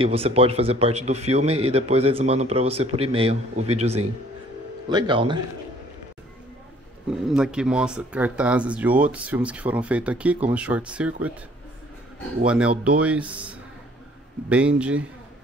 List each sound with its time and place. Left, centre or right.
0.0 s speech: right
7.1 s speech: centre
12.4 s speech: centre